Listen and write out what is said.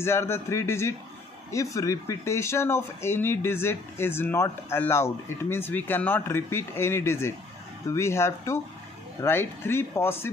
These are the three digits. If repetition of any digit is not allowed, it means we cannot repeat any digit. So we have to write three possible.